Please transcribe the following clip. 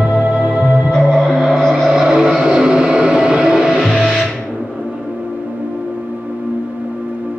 (no speech)